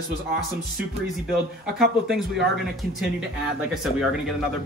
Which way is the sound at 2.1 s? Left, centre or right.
Centre.